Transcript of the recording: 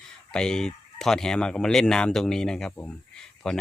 ไปทอดแหมาก็มาเล่นน้ำตรงนี้นะครับผมพอ